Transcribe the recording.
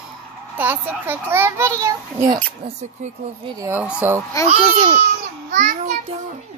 That's a quick little video. Yeah, that's a quick little video. So I'm kissing. No, don't.